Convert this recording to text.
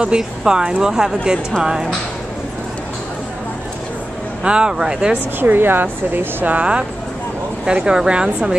It'll be fine. We'll have a good time. All right, there's Curiosity Shop. Got to go around somebody.